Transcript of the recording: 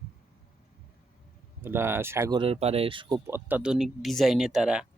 সাগরের পাড়ে খুব অত্যাধুনিক ডিজাইনে তারা।